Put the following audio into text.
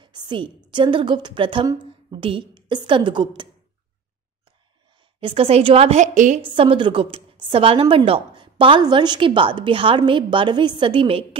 सी चंद्रगुप्त प्रथम, डी स्कंदगुप्त। इसका सही जवाब है ए समुद्रगुप्त। सवाल नंबर 9, पाल वंश के बाद बिहार में 12वीं सदी में